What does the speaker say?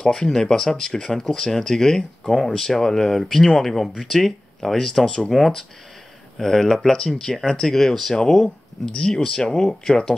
Trois fils n'avaient pas ça puisque le fin de course est intégré. Quand le pignon arrive en butée, la résistance augmente. La platine qui est intégrée au servo dit au servo que la tension